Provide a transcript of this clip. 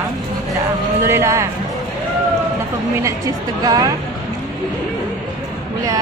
Sedap lah. Mozzarella kan. Siapa peminat cheese tegar boleh.